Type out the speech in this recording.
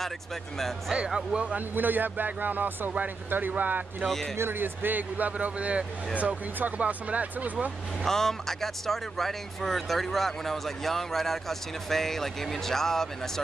Expecting that. So. Hey, well, we know you have background also writing for 30 Rock. You know, community is big. We love it over there. Yeah. So can you talk about some of that too as well? I got started writing for 30 Rock when I was like young, right out of college. Tina Fey like gave me a job, and I started.